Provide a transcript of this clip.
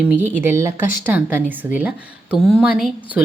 ನಿಮಗೆ ಇದೆಲ್ಲ ಕಷ್ಟ ಅಂತ ಅನ್ನಿಸೋದಿಲ್ಲ, ತುಂಬಾ ಸುಲಭ.